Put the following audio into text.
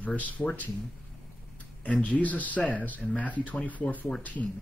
Verse 14. And Jesus says in Matthew 24:14,